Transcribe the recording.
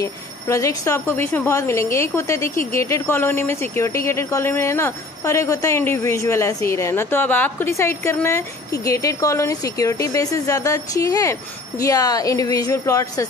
Projects तो आपको बीच में बहुत मिलेंगे। एक होता है देखिए गेटेड कॉलोनी में security gated colony में रहना, और एक होता है इंडिविजुअल ऐसे ही रहना। तो अब आपको डिसाइड करना है कि gated colony security basis ज़्यादा अच्छी है या इंडिविजुअल प्लॉट्स।